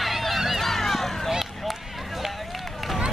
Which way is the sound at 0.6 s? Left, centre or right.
Centre.